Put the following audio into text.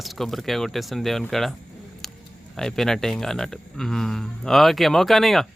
కొబ్బరికాయ కొట్టేస్తుంది దేవుని కాడ, అయిపోయినట్టే ఇంకా అన్నట్టు. ఓకే మోకాని ఇంకా.